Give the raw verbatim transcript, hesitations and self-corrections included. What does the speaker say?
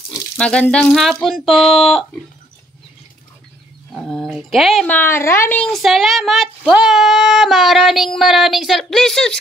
Magandang hapon po. Okay, maraming salamat po. Maraming maraming salamat. Please subscribe.